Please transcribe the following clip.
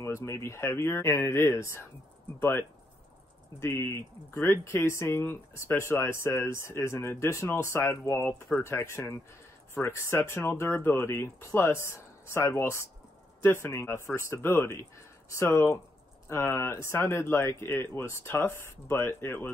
Was maybe heavier, and it is, but the grid casing, Specialized says, is an additional sidewall protection for exceptional durability plus sidewall stiffening for stability. So it sounded like it was tough, but it was